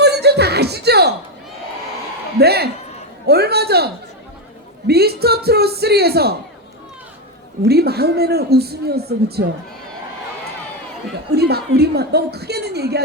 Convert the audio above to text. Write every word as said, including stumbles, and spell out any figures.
분인 줄 다 아시죠? 네. 얼마 전 미스터 트롯 쓰리에서 우리 마음에는 웃음이었어, 그쵸? 그러니까 우리 마, 우리 마, 너무 크게는 얘기하지.